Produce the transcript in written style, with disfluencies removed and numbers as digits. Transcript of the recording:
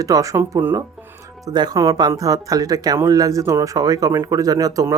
এটা অসম্পূর্ণ। তো দেখো আমার পান্তা ভাত থালিটা কেমন লাগছে, তোমরা সবাই কমেন্ট করে জানিও। আর তোমরা।